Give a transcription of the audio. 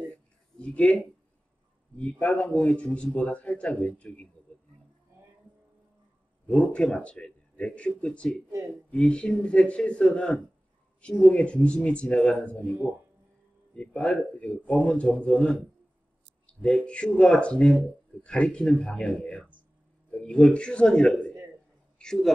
이게 이 빨간 공의 중심보다 살짝 왼쪽인 거거든요. 요렇게 맞춰야 돼요. 내 큐 끝이 이 흰색 실선은 흰 공의 중심이 지나가는 선이고 이 검은 점선은 내 큐가 가리키는 방향이에요. 그러니까 이걸 큐선이라고 그래요. 큐가.